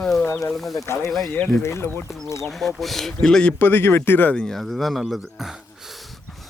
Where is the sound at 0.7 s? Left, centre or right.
Left.